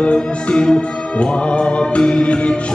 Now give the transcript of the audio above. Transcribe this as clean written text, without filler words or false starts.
笑，話別。